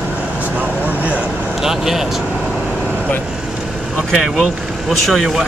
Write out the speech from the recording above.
It's not warm yet. Not yet. But okay, we'll show you what